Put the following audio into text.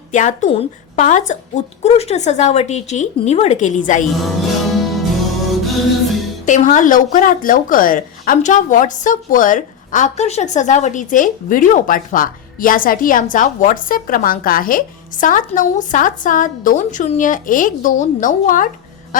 त्यातून पाच उत्कृष्ट सजावटीची निवड केली जाईल. तेव्हा लवकरात लवकर आमच्या व्हॉट्सअपवर आकर्षक सजावटीचे व्हिडिओ पाठवा. यासाठी आमचा व्हॉट्सअप क्रमांक आहे 7977201298.